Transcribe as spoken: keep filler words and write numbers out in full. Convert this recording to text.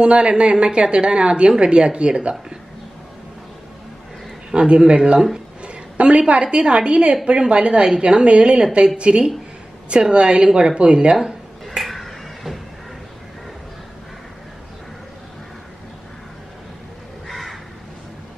മൂന്നാലെണ്ണ എണ്ണയ്ക്കകത്തിടാൻ ആദ്യം റെഡിയാക്കിയെടുക്കാം. ആദ്യം വെള്ളം. നമ്മൾ ഈ പരത്തിയത് അടിയിൽ എപ്പോഴും വലുതായിരിക്കണം, മേളിലത്തെ ഇച്ചിരി ചെറുതായാലും കുഴപ്പമില്ല.